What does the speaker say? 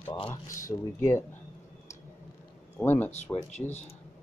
Box. So we get limit switches.